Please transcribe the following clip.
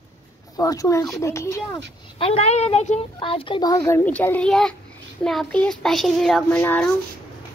Fortuner को देखिए। And guys देखिए, आजकल बहुत गर्मी चल रही है, मैं आपके लिए स्पेशल व्लॉग बना रहा हूँ।